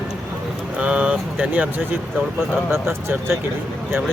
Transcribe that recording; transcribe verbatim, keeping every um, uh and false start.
अ, त्यांनी आमच्याशी जवळपास अर्धा तास चर्चा केली. त्यावेळेस.